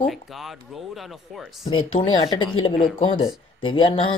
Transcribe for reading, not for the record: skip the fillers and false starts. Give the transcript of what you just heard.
That God rode on a horse. මේ 3:8ට ගිහිල්ලා බැලුවොත් කොහොමද? දෙවියන්.